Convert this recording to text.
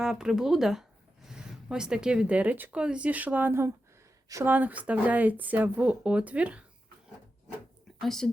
Приблуда. Ось таке відеречко зі шлангом. Шланг вставляється в отвір. Ось.